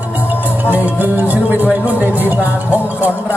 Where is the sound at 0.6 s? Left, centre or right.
Right.